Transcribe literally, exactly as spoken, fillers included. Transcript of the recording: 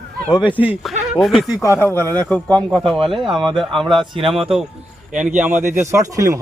ও বেশি ও বেশি কথা বলে না, খুব কম কথা বলে। আমাদের আমরা সিনেমাতেও, এমনকি আমাদের যে শর্ট ফিল্ম।